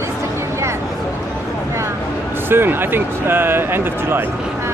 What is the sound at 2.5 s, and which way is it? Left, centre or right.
Speech, right.